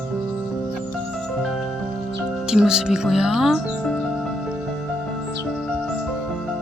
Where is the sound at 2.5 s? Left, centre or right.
Centre.